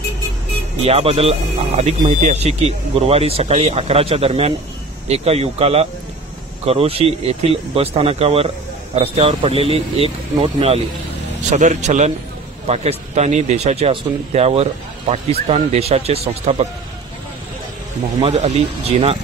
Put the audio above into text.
याबद्दल अधिक माहिती अशी की गुरुवारी सकाळी 11च्या दरम्यान एका युवकाला करोशी येथील बसस्थानकावर रस्त्यावर पडलेली एक नोट मिळाली. सदर चलन पाकिस्तानी देशाचे असून त्यावर पाकिस्तान देशाचे संस्थापक मोहम्मद अली जिना.